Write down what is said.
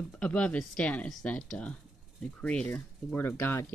Above his status that the Creator, the Word of God,